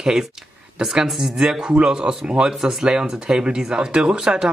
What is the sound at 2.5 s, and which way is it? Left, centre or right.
Speech, centre.